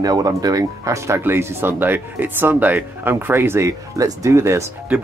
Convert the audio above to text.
Know what I'm doing. Hashtag lazy Sunday. It's Sunday. I'm crazy. Let's do this.